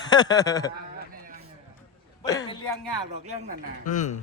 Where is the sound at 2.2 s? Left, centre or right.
Centre.